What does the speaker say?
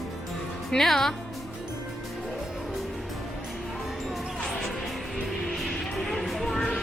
Ne o?